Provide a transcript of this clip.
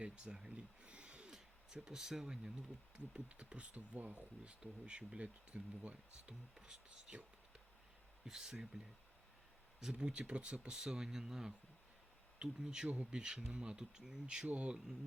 Взагалі. Це поселення, ну ви будете просто в ахуї з того, що, блядь, тут відбувається. Тому просто з'йобуйте. І все, блядь. Забудьте про це поселення нахуй. Тут нічого більше нема, тут нічого.